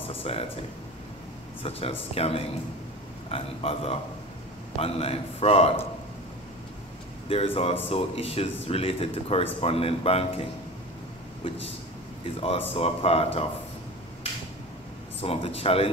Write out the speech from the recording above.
Society, such as scamming and other online fraud. There is also issues related to correspondent banking, which is also a part of some of the challenges.